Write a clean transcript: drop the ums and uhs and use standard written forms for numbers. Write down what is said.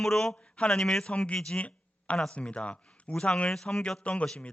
하나님을 섬기지 않았습니다. 우상을 섬겼던 것입니다.